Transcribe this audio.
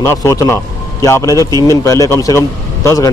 और सोचना कि आपने जो 3 दिन पहले कम से कम 10 घंटे।